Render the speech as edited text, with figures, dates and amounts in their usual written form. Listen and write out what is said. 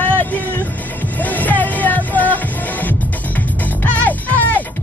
You. Hey, hey!